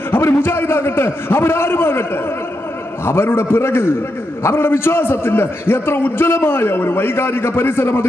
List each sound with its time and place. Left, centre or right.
0.1 s a man's voice: left
3.1 s a man's voice: left